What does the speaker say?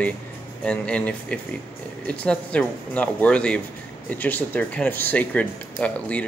And if it's not that they're not worthy of, it's just that they're kind of sacred leaders.